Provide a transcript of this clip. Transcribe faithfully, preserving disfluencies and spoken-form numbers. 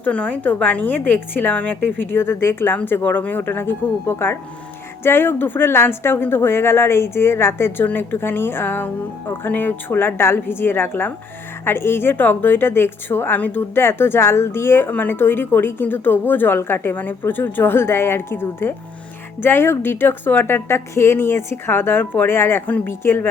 নয়, তো বানিয়ে দেখছিলাম, আমি একটা ভিডিওতে দেখলাম যে গরমে ওটা নাকি খুব উপকার। যাই হোক, দুপুরের লাঞ্চটাও কিন্তু হয়ে গেল। আর এই যে রাতের জন্য একটুখানি ওখানে ছোলার ডাল ভিজিয়ে রাখলাম। আর এই যে টক দইটা দেখছো, আমি দুধটা এত জাল দিয়ে মানে তৈরি করি, কিন্তু তবুও জল কাটে, মানে প্রচুর জল দেয় আর কি দুধে। যাই হোক, ডিটক্স ওয়াটারটা খেয়ে নিয়েছি খাওয়া দাওয়ার পরে। আর এখন বিকেল।